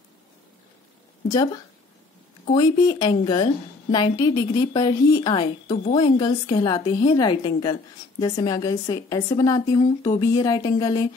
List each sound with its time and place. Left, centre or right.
1.3 s a woman's voice: centre